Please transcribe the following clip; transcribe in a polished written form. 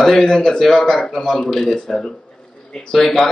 అదేవిధంగా సేవా కార్యక్రమాలు కూడా చేశారు. సో ఈ